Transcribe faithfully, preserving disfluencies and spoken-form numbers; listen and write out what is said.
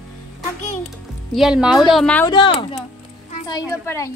Aquí. ¿Y el Mauro? ¿Mauro? Se ha ido para allá.